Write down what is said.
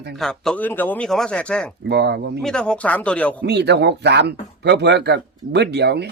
ครับ ตัวอื่นก็บ่มีเข้ามาแทรกแซง บ่ บ่มี มีแต่ 63 ตัวเดียว มีแต่ 63 เผลอๆ ก็เบิดเดียวนี่